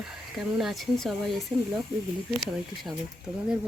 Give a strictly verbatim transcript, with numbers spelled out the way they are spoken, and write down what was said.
কেমন আছেন সবাই? S M blog বিলিফে সবাইকে স্বাগত। তোমাদের।